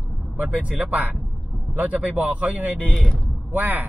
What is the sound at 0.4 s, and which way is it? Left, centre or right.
Speech, right.